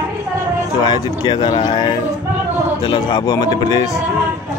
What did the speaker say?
जो आयोजित किया जा रहा है जिला झाबुआ, मध्य प्रदेश।